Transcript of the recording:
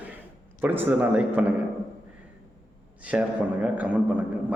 பிடிச்சதுன்னா லைக் பண்ணுங்கள், ஷேர் பண்ணுங்கள், கமெண்ட் பண்ணுங்கள்.